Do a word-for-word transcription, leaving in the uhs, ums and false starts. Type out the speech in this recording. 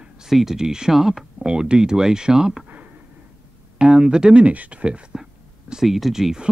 C to G sharp or D to A sharp, and the diminished fifth, C to G flat.